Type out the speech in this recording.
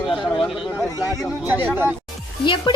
ఎప్పటి.